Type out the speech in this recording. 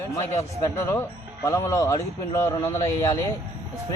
అమ్మాయికి ఒక స్ప్రెడరు పొలంలో అడుగు పిండిలో 200 వేయాలి. స్ప్రే.